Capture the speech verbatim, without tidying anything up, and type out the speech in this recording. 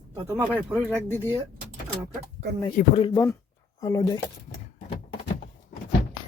તો તમારા ભાઈ ફોર વ્હીલ રાખી દીધી છે. હવે આપણે કરી નાખી ફોર વ્હીલ બંધ. હાલો જાય.